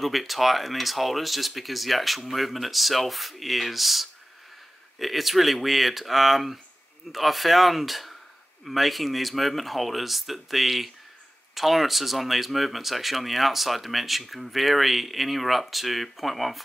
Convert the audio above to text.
Little bit tight in these holders just because the actual movement itself is, it's really weird. I found making these movement holders that the tolerances on these movements actually on the outside dimension can vary anywhere up to 0.15